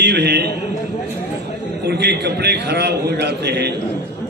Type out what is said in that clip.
हैं, उनके कपड़े खराब हो जाते हैं।